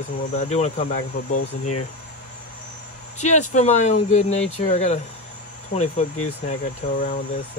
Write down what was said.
A little bit. I do want to come back and put bolts in here. Just for my own good nature. I got a 20-foot gooseneck I tow around with this.